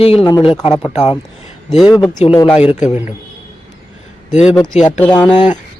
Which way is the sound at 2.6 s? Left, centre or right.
Left.